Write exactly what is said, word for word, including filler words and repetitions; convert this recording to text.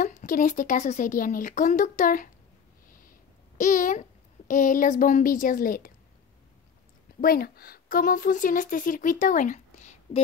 Que en este caso serían el conductor y eh, los bombillos L E D. Bueno, ¿cómo funciona este circuito? Bueno,